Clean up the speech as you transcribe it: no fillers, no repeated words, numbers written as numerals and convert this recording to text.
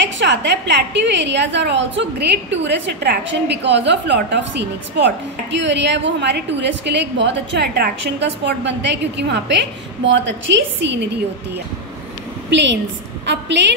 Next आता है plateau areas are also great tourist attraction because of lot of scenic spot. Plateau area है वो हमारे tourist के लिए एक बहुत अच्छा अट्रैक्शन का स्पॉट बनता है क्योंकि वहाँ पे बहुत अच्छी सीनरी होती है। Plains, a plain